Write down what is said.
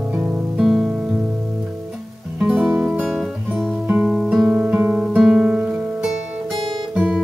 (no speech)